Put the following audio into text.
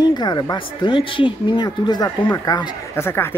Cara, bastante miniaturas da Turma Carros. Essa cartela.